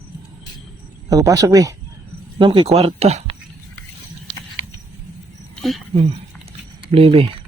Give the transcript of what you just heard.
Ako pasok be. Nam kay kwarta. Libe.